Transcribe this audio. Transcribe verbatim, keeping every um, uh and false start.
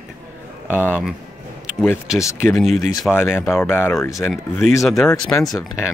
Um, with just giving you these five amp hour batteries. And these are, they're expensive, man.